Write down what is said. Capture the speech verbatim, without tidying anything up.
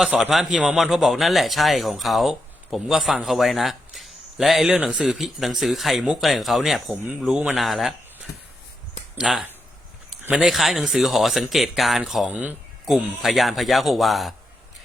สอนพระคัมภีร์มอร์มอนเขาบอกนั่นแหละใช่ของเขา ผมก็ฟังเขาไว้นะ และไอ้เรื่องหนังสือหนังสือไข่มุกอะไรของเขาเนี่ย ผมรู้มานานแล้ว นะ มันได้คล้ายหนังสือหอสังเกตการของกลุ่มพยานพยะโฮวา